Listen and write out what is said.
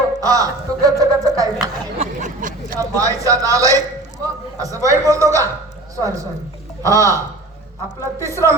हा. तू गच गच काय? त्या मायचा नालायक, असं वाईट बोलतो का? Sorry sorry. हा. आपला तिसरा.